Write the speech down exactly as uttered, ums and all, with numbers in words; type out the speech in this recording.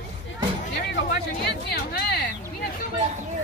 There you go. Wash your hands now, huh? We have so much.